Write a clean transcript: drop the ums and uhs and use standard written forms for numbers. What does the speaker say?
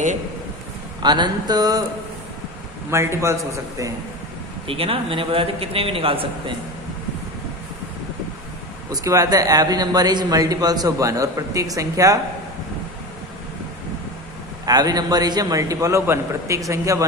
अनंत multiples हो सकते हैं, ठीक है ना। मैंने बताया था कितने भी निकाल सकते हैं। उसके बाद है every number is multiples of 1, और प्रत्येक संख्या, every number is a multiple of 1, प्रत्येक संख्या 1।